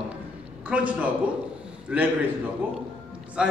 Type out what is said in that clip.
Crunch도 하고 leg raise도 하고.